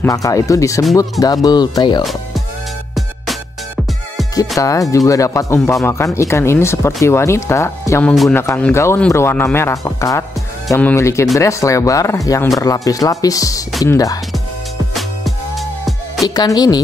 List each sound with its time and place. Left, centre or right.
0.0 s speech: centre
2.9 s music: centre
4.6 s speech: centre
16.3 s speech: centre